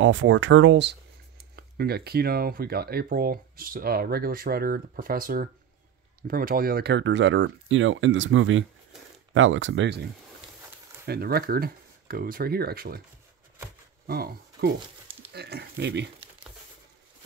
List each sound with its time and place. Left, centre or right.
0.0 s speech: right
11.1 s speech: right
14.0 s speech: right